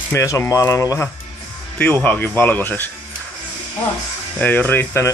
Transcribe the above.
Mies on maalannut vähän piuhaakin valkoiseksi. Ei ole riittänyt.